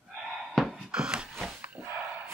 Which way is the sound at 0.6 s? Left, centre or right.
Centre.